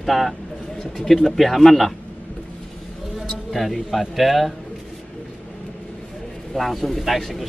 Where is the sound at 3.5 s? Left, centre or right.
Centre.